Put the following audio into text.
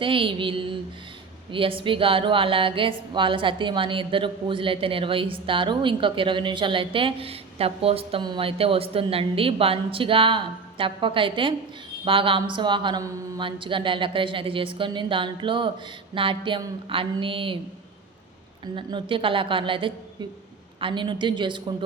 వీళ్ళు ఎస్పీ గారు అలాగే వాళ్ళ సతీమణి ఇద్దరు పూజలు అయితే నిర్వహిస్తారు. ఇంకొక 20 నిమిషాలు అయితే తెప్పోత్సవం అయితే వస్తుందండి. మంచిగా తెప్పకైతే బాగా హంసవాహనం మంచిగా డెకరేషన్ అయితే చేసుకొని దాంట్లో నాట్యం అన్నీ నృత్య కళాకారులు అయితే అన్ని నృత్యం చేసుకుంటూ.